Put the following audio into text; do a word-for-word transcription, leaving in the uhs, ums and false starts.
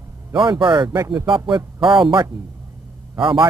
Dornberg making the stop with Carl Martin. Carl Martin.